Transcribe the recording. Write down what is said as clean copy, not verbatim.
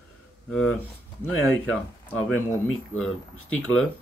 Noi aici avem o mică sticlă.